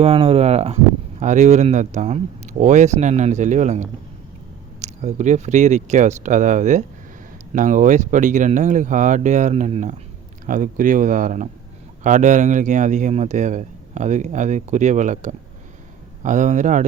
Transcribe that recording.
தெளிவான ஒரு அறிவு இருந்தால் தான் ஓஎஸ் என்னன்னு சொல்லி விளங்கும். அதுக்குரிய ஃப்ரீ ரிக்வெஸ்ட், அதாவது நாங்கள் ஓஎஸ் படிக்கிறோன்னா எங்களுக்கு ஹார்ட்வேர்னு என்ன, அதுக்குரிய உதாரணம். ஹார்ட்வேர் எங்களுக்கு ஏன் அதிகமாக தேவை, அதுக்குரிய விளக்கம். அதை வந்துட்டு.